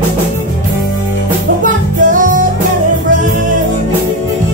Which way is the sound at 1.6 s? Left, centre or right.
Right.